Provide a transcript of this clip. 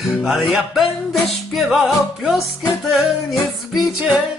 Ale ja będę śpiewał piosnkę tę niezbicie.